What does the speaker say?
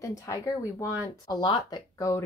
Then tiger, we want a lot that go